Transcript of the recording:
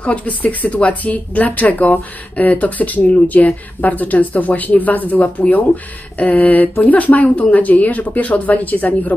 Choćby z tych sytuacji, dlaczego toksyczni ludzie bardzo często właśnie Was wyłapują, ponieważ mają tą nadzieję, że po pierwsze odwalicie za nich